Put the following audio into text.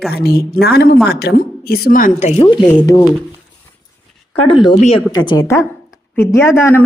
కాని జ్ఞానము మాత్రము ఇసుమంతయు లేదు. కడు లోభియగుట చేత విద్యాదానము.